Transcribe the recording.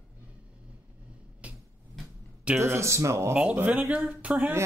It doesn't smell awful, malt vinegar, perhaps?